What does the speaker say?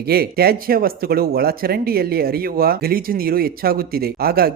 ತ್ಯಾಜ್ಯ ವಸ್ತುಗಳು ಒಳಚರಂಡಿಯಲ್ಲಿ ಹರಿಯುವ ಗಲೀಜು ನೀರು ಹೆಚ್ಚಾಗುತ್ತಿದೆ. ಹಾಗಾಗಿ.